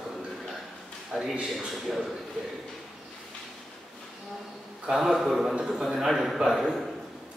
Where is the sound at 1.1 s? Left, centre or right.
Centre.